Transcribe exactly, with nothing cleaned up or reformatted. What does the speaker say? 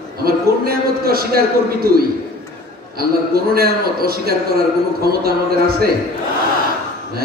আমার কোন নিয়ামতকে অস্বীকার করবি তুই? আল্লাহর কোন নিয়ামত অস্বীকার করার কোন ক্ষমতা আমাদের আছে?